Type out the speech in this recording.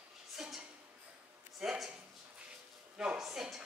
Sit. Sit. No, sit.